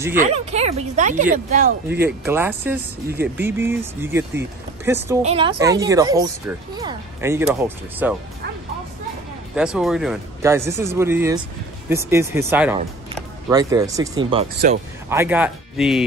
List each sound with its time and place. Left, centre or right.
0.2 s speech: centre
1.9 s speech: centre
9.6 s speech: centre